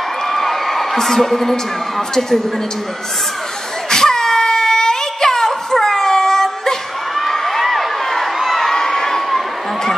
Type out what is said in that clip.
This is what we're gonna do. After three, we're gonna do this. Hey, girlfriend! Okay.